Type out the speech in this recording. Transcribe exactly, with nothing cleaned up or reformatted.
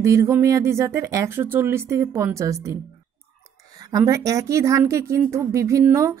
দীর্ঘমেয়াদী জাতের একশো চল্লিশ থেকে পঞ্চাশ দিন। আমরা একই ধানকে কিন্তু বিভিন্ন